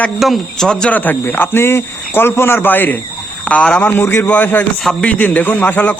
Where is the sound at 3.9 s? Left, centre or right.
Left.